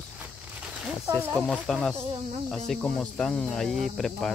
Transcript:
Así es como están, así como están ahí preparados.